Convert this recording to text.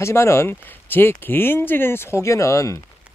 하지만은 제 개인적인 소견은